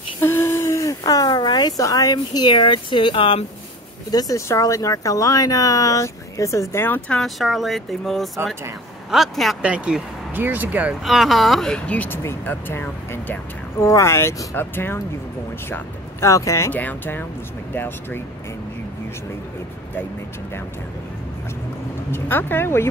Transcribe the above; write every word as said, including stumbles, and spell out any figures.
All right, so I am here to, um, this is Charlotte, North Carolina. Yes, ma'am. This is downtown Charlotte, the most... Uptown. Uptown, thank you. Years ago, Uh-huh. it used to be uptown and downtown. Right. Uptown, you were going shopping. Okay. Downtown was McDowell Street, and you usually, if they mentioned downtown, you were usually going to jail. Okay, well, you